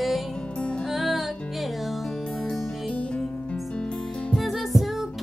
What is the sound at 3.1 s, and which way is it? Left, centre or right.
Music, centre.